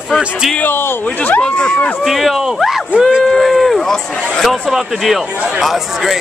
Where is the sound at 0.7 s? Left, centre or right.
Left.